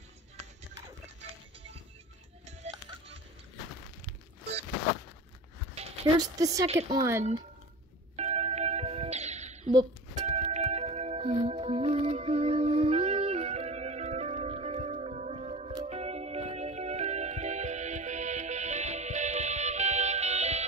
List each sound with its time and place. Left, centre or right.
2.4 s music: right
6.1 s a woman's voice: centre
8.2 s music: right